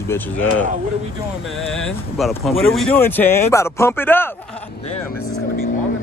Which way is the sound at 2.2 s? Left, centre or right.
Centre.